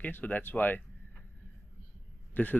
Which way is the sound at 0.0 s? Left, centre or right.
Left.